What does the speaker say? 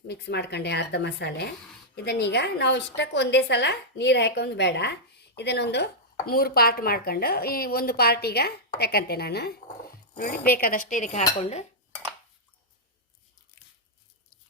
Mix ಮಾಡ್ಕೊಂಡೆ ಅರ್ಧ ಮಸಾಲೆ. ಇದನ್ನೀಗ ನಾವು ಇಷ್ಟಕ್ಕೂ ಒಂದೇ ಸಲ ನೀರು ಹಾಕೊಂಡು ಬೇಡ. ಇದನ್ನೊಂದು ಮೂರು ಪಾರ್ಟ್ ಮಾಡ್ಕೊಂಡು ಈ ಒಂದು ಪಾರ್ಟಿಗ ತಕ್ಕಂತೆ ನಾನು. ನೋಡಿ, ಬೇಕಾದಷ್ಟೇ ಇದಕ್ಕೆ ಹಾಕ್ಕೊಂಡು.